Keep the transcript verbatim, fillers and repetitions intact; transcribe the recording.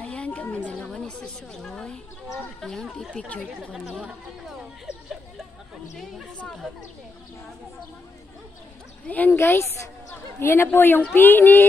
Ayan, kami dalawa ni Sis Joy. Ayan, pipicture po kami. Ayan, guys. Ayan na po yung finish.